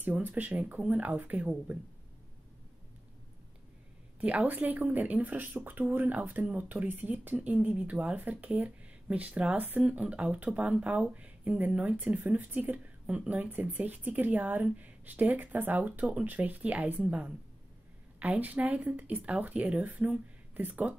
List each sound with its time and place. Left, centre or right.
0.0 s speech: right
4.2 s speech: right